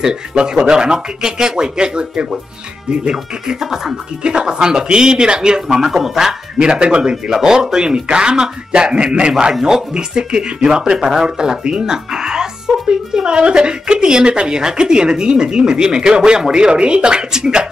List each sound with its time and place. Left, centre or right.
0.0 s speech: right
3.5 s speech: centre
4.2 s speech: right
5.7 s speech: centre
6.6 s speech: right
7.2 s speech: centre; by 9.3 s right
9.4 s speech: centre